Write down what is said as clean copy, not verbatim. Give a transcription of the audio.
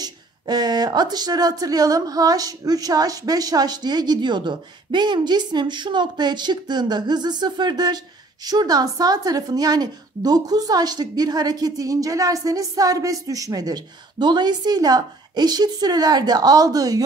Atışları hatırlayalım. H, 3H, 5H diye gidiyordu. Benim cismim şu noktaya çıktığında hızı sıfırdır. Şuradan sağ tarafını yani 9H'lık bir hareketi incelerseniz serbest düşmedir. Dolayısıyla eşit sürelerde aldığı